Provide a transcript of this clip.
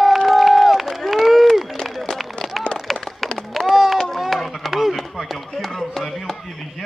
Ворота команды «Факел» Киров забил Илья.